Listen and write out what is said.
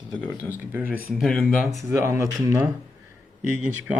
Burada gördüğünüz gibi resimlerinden size anlatımla ilginç bir